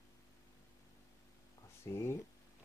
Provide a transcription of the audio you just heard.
Así.